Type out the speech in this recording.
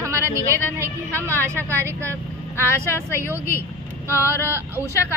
हमारा निवेदन है कि हम आशा कार्यकर्ता, आशा सहयोगी और उषा।